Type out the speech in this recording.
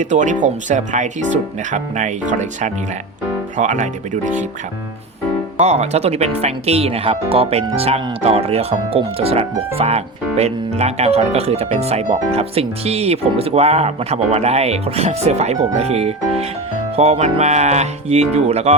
ตัวที่ผมเซอร์ไพรส์ที่สุดนะครับในคอลเลกชันนี้แหละ เพราะอะไรเดี๋ยวไปดูในคลิปครับ ก็เจ้าตัวนี้เป็นแฟรงกี้นะครับ ก็เป็นช่างต่อเรือของกลุ่มโจรสลัดหมวกฟาง เป็นร่างกายของเขาก็คือจะเป็นไซบอร์กครับ สิ่งที่ผมรู้สึกว่ามันทำออกมาได้ค่อนข้างเซอร์ไพรส์ผมก็คือ พอมันมายืนอยู่แล้วก็